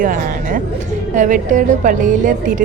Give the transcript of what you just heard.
ആണ്. വെട്ടുകാട് പള്ളിയിലെ.